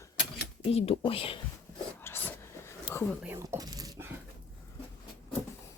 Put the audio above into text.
І йду. Ой, зараз хвилинку.